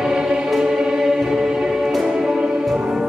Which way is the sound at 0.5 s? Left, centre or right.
Centre.